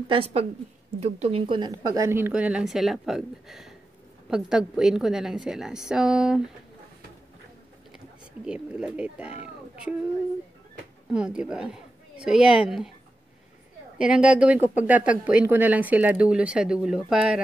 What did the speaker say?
Tapos, pag dugtungin ko na, pag anuhin ko na lang sila, pagtagpuin ko na lang sila. So, sige, maglagay tayo. Chut. Oh, diba? So, yan. Yan ang gagawin ko, pagtatagpuin ko na lang sila dulo sa dulo para